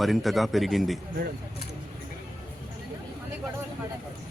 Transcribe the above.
మరింతగా పెరిగింది.